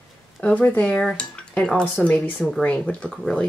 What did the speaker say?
over there, and also maybe some green would look really